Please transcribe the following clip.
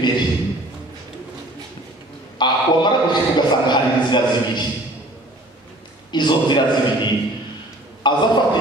Imbere. Wamara gushika ugasanga hari inzira zibiri. Izo nzira zibiri azafata.